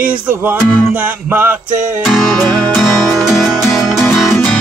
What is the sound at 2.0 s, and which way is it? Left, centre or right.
Music, centre.